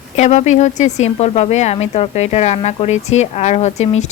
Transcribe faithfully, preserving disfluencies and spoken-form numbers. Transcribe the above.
এভাবেই হচ্ছে সিম্পলভাবে আমি তরকারিটা রান্না করেছি। আর হচ্ছে মিষ্টি।